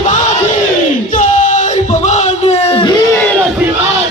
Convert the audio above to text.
Jai Bhavani. Veer Shivaji.